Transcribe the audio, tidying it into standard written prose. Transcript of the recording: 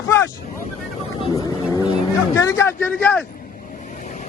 Yavaş. Geri gel, geri gel.